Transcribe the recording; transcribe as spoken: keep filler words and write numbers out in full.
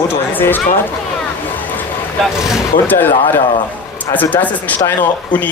Motor sehe ich gerade. Und der Lader. Also das ist ein Steiner Uni.